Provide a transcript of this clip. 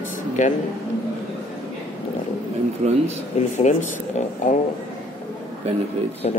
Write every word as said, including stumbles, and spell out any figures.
Can Influence. Influence uh, all benefits.